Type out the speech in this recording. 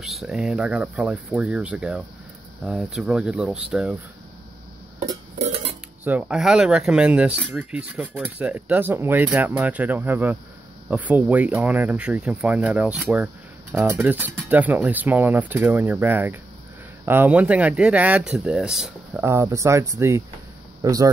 And I got it probably 4 years ago. It's a really good little stove. So I highly recommend this three-piece cookware set. It doesn't weigh that much. I don't have a full weight on it. I'm sure you can find that elsewhere. But it's definitely small enough to go in your bag. One thing I did add to this, besides the Ozark